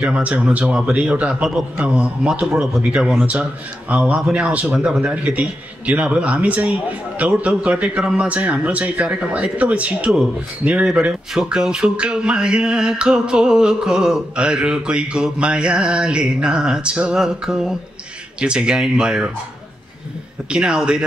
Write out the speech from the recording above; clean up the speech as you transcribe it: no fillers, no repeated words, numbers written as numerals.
भूमिकामा चाहिँ हुनुहुन्छ। उहाँ पनि एउटा प्रमुख महत्त्वपूर्ण भूमिकामा हुनुहुन्छ। उहाँ पनि आउँछु भन्दा भन्दा अलिकति ढिला भयो। हामी चाहिँ दौडधौड गर्ने क्रममा चाहिँ हाम्रो चाहिँ कार्यक्रम एकदमै छिटो निर्णय गऱ्यौँ। फुकौ फुकौ मायाको पोको, अरू कोहीको मायाले नछोको। यो चाहिँ गायन भयो। किन आउँदैन?